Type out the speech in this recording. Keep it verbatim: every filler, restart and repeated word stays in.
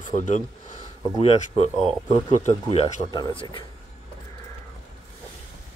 Külföldön a gulyást, a pörköltet gulyásnak nevezik.